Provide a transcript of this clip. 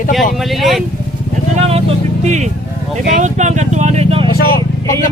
Yan, Ito po. yung maliliit. Ito lang, oh, 250. Okay. May bawat pa hanggang 200 oh. So, pag